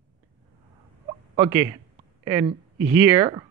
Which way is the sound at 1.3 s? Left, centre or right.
Centre.